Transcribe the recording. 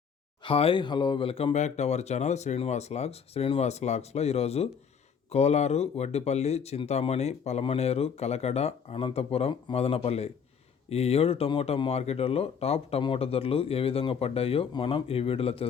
Hi, hello, welcome back to our channel Srinivas vlogs. Srinivas లాగ్స్లో ఈరోజు కోలారు, వడ్డిపల్లి, చింతామణి, పలమనేరు, కలకడ, అనంతపురం, మదనపల్లి ఈ 7 tomato మార్కెట్లలో top tomato ధరలు ఏ విధంగా పడ్డాయో మనం ఈ వీడియోలో.